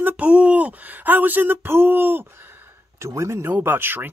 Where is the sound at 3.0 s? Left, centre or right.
Right.